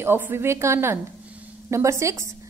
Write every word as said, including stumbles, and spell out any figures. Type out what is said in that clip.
Of Vivekanand. Number six.